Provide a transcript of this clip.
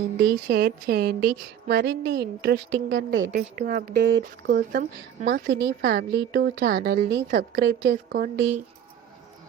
Share చేయండి. మరిన్ని interesting and latest updates కోసం మా సినీ ఫ్యామిలీ 2 ఛానల్ని సబ్స్క్రైబ్ చేసుకోండి.